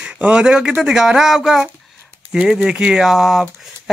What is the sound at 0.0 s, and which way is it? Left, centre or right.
Speech, centre.